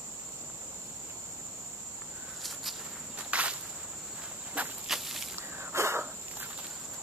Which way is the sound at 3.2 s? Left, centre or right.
Right.